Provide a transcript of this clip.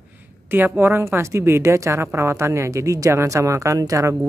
Tiap orang pasti beda cara perawatannya, jadi jangan samakan cara gue.